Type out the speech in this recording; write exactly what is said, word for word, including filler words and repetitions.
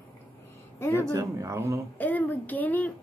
In the, tell me, I don't know. In the beginning.